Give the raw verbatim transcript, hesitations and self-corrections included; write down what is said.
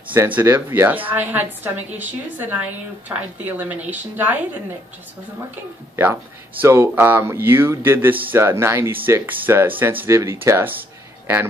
Sensitive, yes. Yeah, I had stomach issues and I tried the elimination diet and it just wasn't working. Yeah. So um, you did this uh, ninety-six uh, sensitivity test, and